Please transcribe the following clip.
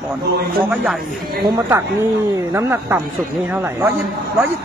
ปอนด์คอก็ใหญ่ คมตักนี่น้ำหนักต่ำสุดนี่เท่าไหร่ 120 120